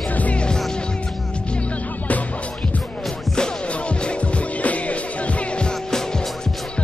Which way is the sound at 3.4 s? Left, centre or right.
Centre.